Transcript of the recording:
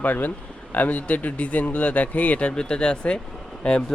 পারবেন। আমি যদি একটু ডিজাইনগুলো দেখাই, এটার ভিতরে আছে।